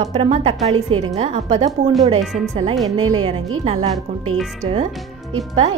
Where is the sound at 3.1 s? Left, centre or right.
Right.